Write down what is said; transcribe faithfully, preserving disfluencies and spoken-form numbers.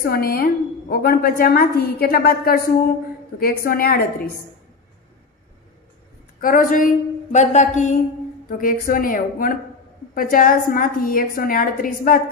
એકસો ને ઓગણપચાસમાંથી કેટલા બાદ કરશું? તો કે એકસો ને આડત્રીસ. કરો જોઈ બાદ બાકી. તો કે એકસો ને ઓગણપચાસમાંથી એકસો ને આડત્રીસ બાદ.